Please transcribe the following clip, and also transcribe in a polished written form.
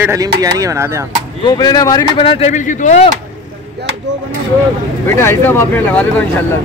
हलीम बिरयानी बना दें आप। दो प्लेट हमारी भी बना टेबल की दो। बेटा ऐसा आप लगा देता हूँ इंशाल्लाह।